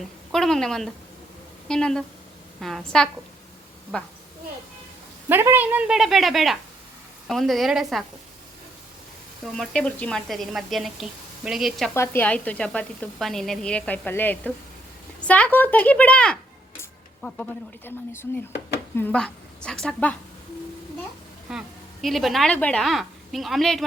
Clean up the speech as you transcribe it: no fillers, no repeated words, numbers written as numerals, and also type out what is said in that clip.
ಕೊಡು ಮಗನೇ ಒಂದು, ಇನ್ನೊಂದು. ಹಾಂ, ಸಾಕು, ಬಾ. ಬೇಡ ಬೇಡ, ಇನ್ನೊಂದು ಬೇಡ ಬೇಡ ಬೇಡ, ಒಂದು ಎರಡೇ ಸಾಕು. ಸೊ ಮೊಟ್ಟೆ ಬುರ್ಜಿ ಮಾಡ್ತಾಯಿದ್ದೀನಿ ಮಧ್ಯಾಹ್ನಕ್ಕೆ. ಬೆಳಗ್ಗೆ ಚಪಾತಿ ಆಯಿತು, ಚಪಾತಿ ತುಪ್ಪ, ನಿನ್ನೆದು ಹೀರೆಕಾಯಿ ಪಲ್ಯ ಆಯಿತು. ಸಾಕು, ತೆಗಿಬೇಡ. ಪಾಪ ಬಂದರೆ ಹೊಡಿತಾರೆ ಮಗನೇ, ಸುಮ್ಮನಿರು. ಹ್ಞೂ, ಬಾ, ಸಾಕು ಸಾಕು, ಬಾ. ಹಾಂ, ಇಲ್ಲಿ ಬಾ. ನಾಳೆಗೆ ಬೇಡ ನಿಂಗೆ ಆಮ್ಲೆಟ್.